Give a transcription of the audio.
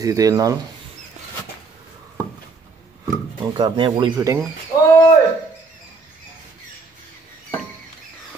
دیسی تیل نال۔ ہن کردے ہاں پلی فٹنگ۔ اوئے۔